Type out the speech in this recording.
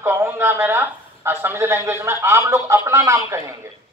कहूंगा मेरा Assamese language में, आप लोग अपना नाम कहेंगे।